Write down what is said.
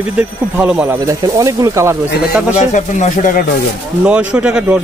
বেবিদেরকে খুব ভালো মানাবে। দেখেন অনেকগুলো কালার রয়েছে ভাই। তারপর আছে আপনার 900 টাকা ডজন। 900 টাকা।